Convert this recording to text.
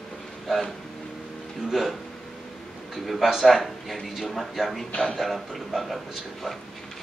Dan juga kebebasan yang dijaminkan dalam Perlembagaan Persekutuan.